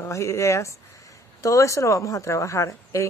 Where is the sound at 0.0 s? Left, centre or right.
Left.